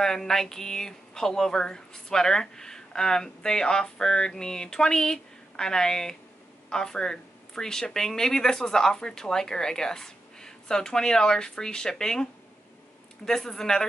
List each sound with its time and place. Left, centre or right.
0.0 s speech: centre